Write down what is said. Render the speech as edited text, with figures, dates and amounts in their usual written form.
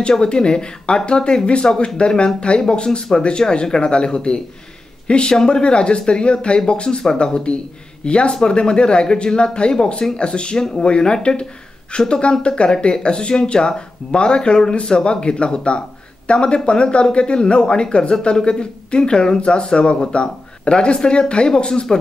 वतीने 18 ते 20 ऑगस्ट दरम्यान थाई बॉक्सिंग स्पर्धेचे आयोजन करण्यात आले होते. ही 100वी राज्यस्तरीय थाई बॉक्सिंग स्पर्धा होती. या स्पर्धेमध्ये रायगड जिल्हा Thai boxing association व United Shotokan karate असोसिएशनच्या 12 खेळाडूंनी सहभाग घेतला होता. त्यामध्ये पनवेल तालुक्यातील 9 आणि कर्जत तालुक्यातील 3 खेळाडूंचा सहभाग होता. राज्यस्तरीय थाई बॉक्सिंग स्पर्धेत.